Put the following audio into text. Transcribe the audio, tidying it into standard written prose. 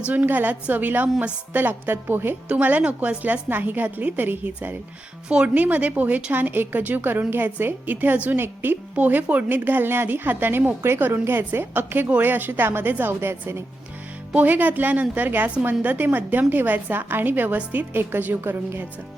अजून घाला, चवीला मस्त लागतात पोहे. तुम्हाला नको असल्यास नाही घातली तरीही चालेल. फोडणीमध्ये पोहे छान एकजीव करून घ्यायचे. इथे अजून एक टीप, पोहे फोडणीत घालण्याआधी हाताने मोकळे करून घ्यायचे, अख्खे गोळे असे त्यामध्ये जाऊ द्यायचे नाही. पोहे घातल्यानंतर गॅस मंद ते मध्यम ठेवायचा आणि व्यवस्थित एकजीव करून घ्यायचं.